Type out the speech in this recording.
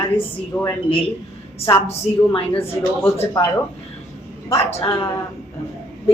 Is zero and nil, sub zero, minus zero বলতে পারো, but.